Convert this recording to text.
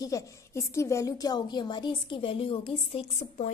ठीक है, इसकी वैल्यू क्या होगी हमारी, इसकी वैल्यू होगी 6.